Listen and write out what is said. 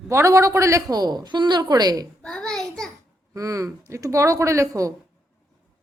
বড় বড় করে লেখো, সুন্দর করে। বাবা, এটা। একটু বড় করে লেখো।